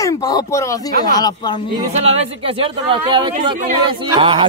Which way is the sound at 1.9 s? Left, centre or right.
Right.